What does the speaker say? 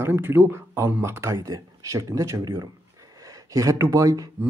Yarım kilo almaktaydı şeklinde çeviriyorum. He had to buy.